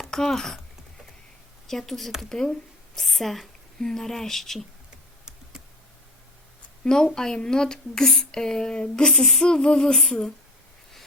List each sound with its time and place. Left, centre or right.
0.1 s typing: centre
1.6 s a woman's voice: centre
6.8 s speech: centre
8.0 s speech: centre
8.3 s speech: centre
9.1 s speech: centre